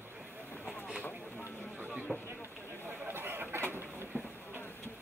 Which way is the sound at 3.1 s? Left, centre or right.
Right.